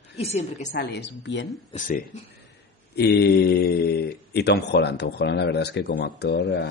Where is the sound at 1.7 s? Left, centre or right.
Left.